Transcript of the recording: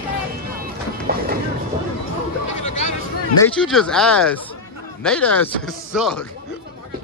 Nate, you just ass. Nate ass just suck.